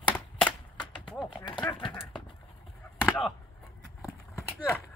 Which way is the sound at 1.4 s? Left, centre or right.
Centre.